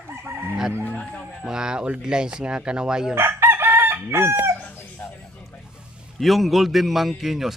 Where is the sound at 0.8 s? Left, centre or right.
Left.